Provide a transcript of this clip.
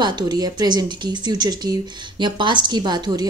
बात हो रही है, प्रेजेंट की, फ्यूचर की या पास्ट की बात हो रही है।